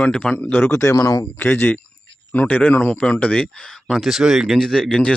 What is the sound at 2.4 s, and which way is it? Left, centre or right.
Speech, left.